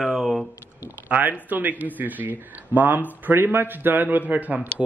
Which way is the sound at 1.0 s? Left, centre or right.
Right.